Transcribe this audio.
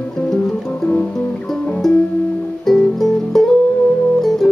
(no speech)